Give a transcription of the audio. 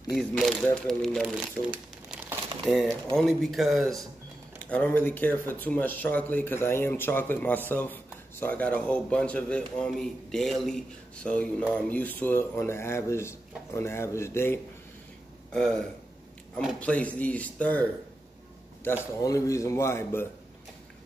He's most definitely number two. And only because I don't really care for too much chocolate, because I am chocolate myself. So I got a whole bunch of it on me daily. So, you know, I'm used to it on the average day. I'm gonna place these third. That's the only reason why, but